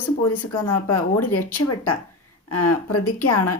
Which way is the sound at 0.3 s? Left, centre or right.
Left.